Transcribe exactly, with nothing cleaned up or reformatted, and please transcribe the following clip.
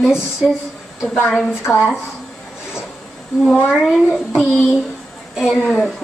Missus Devine's class, Lauren B. in.